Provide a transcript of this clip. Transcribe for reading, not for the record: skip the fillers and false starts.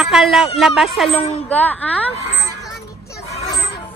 Nakalabas sa lungga, ah?